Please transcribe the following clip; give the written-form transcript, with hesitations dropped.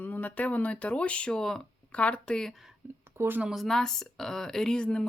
Ну, на те воно й таро, що карти кожному з нас різними.